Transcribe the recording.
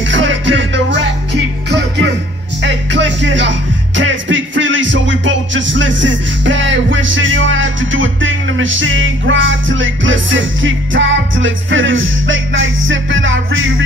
Clicking, the rap keep clicking and clicking. Can't speak freely, so we both just listen. Bad wishing, you don't have to do a thing. The machine grind till it glistens. Keep time till it's finished. Late night sipping, I